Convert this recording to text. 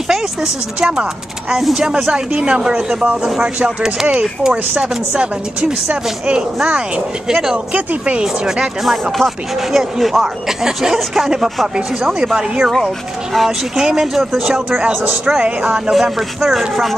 Face, this is Gemma, and Gemma's ID number at the Baldwin Park Shelter is A4772789. You know, kitty face, you're acting like a puppy. Yes, you are. And she is kind of a puppy. She's only about a year old. She came into the shelter as a stray on November 3rd from